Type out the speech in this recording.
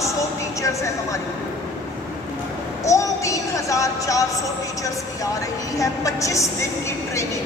Teachers हैं हमारी, उन 3400 टीचर्स की आ रही है 25 दिन की ट्रेनिंग।